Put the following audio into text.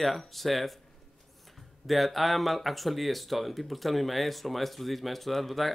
Said that I am actually a student. People tell me maestro, maestro this, maestro that, but